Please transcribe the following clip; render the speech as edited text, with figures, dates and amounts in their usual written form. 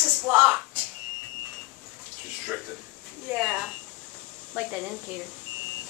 Is blocked. It's restricted. Yeah. Like that indicator.